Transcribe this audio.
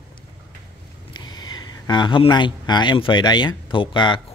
Hôm nay em về đây á, thuộc.